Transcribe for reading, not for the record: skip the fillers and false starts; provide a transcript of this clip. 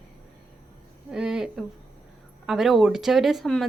അവരെ ഓടിച്ചവരെ.